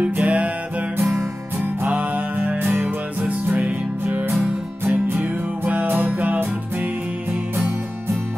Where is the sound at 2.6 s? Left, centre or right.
Right.